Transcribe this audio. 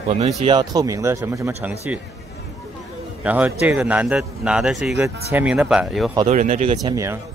我们需要透明的什么什么程序。然后这个男的拿的是一个签名的板，有好多人的这个签名。